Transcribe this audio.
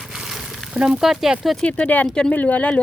ขนมก็แจกทั่วทีปทั่วแดนจนไม่เหลือแล้วเหลือ